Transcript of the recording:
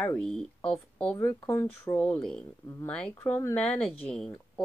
Of over-controlling, micromanaging,